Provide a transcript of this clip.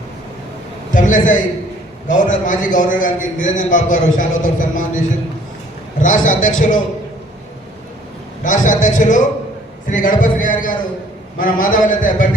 Tamilisai governor, మాజీ governor గారికి నిరంజన్ బాబు గారు శాలువాతో సన్మానం చేశారు. రాష్ట్ర అధ్యక్షులు శ్రీ గడప శ్రీహరి గారు మన మాధవలత అభ్యర్థి.